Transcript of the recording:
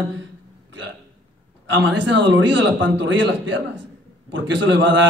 Amanecen adoloridos las pantorrillas, las piernas, porque eso le va a dar.